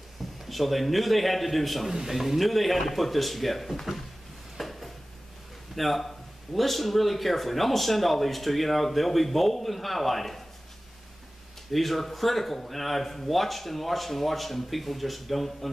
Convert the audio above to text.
So they knew they had to do something. They knew they had to put this together. Now, listen really carefully. And I'm going to send all these to you. Now, they'll be bold and highlighted. These are critical, and I've watched and watched and watched, and people just don't understand.